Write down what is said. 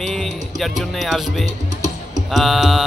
মেয়ে যার জন্যে আসবে।